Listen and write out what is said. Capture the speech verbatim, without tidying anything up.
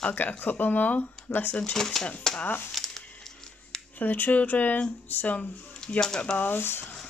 I'll get a couple more, less than two percent fat. For the children, some yogurt bars.